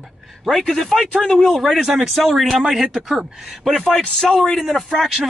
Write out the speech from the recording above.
right? Because if I turn the wheel right as I'm accelerating, I might hit the curb. But if I accelerate and then a fraction of